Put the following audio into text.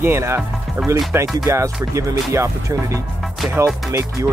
Again, I really thank you guys for giving me the opportunity to help make your